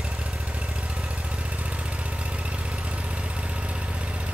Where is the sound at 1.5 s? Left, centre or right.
Right.